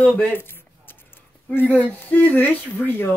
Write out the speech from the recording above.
Little bit. When you guys see this video.